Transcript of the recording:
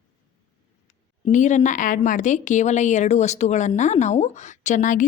ನೀರನ್ನು ಆ್ಯಡ್ ಮಾಡದೆ ಕೇವಲ ಈ ಎರಡು ವಸ್ತುಗಳನ್ನು ನಾವು ಚೆನ್ನಾಗಿ.